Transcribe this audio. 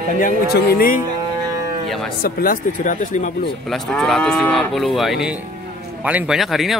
Dan yang ujung ini Iya Mas. 11.750. 11.750. Wah, ini paling banyak hari ini.